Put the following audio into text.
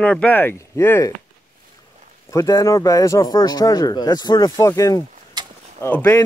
In our bag, yeah. Put that in our bag. It's our first treasure. That's for the fucking abandoned.